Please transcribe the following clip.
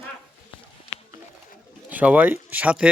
সবাই সাথে।